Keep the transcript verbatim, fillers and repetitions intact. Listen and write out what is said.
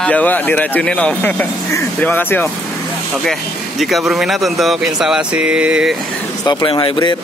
Jawa diracunin Om. Terima kasih Om. Oke, jika berminat untuk instalasi stop lamp hybrid.